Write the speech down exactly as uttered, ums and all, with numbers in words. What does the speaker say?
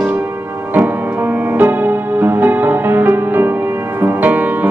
(no speech)